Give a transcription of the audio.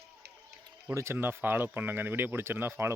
பிடிச்சிருந்தா ஃபாலோ பண்ணுங்கள். இந்த வீடியோ பிடிச்சிருந்தா ஃபாலோ.